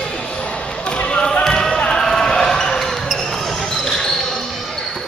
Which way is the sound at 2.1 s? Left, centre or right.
Centre.